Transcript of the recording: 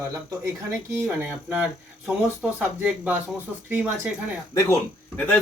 পারলাম। তো এখানে কি মানে আপনার সমস্ত সাবজেক্ট বা সমস্ত স্ট্রিম আছে এখানে? দেখুন, নেতাজি।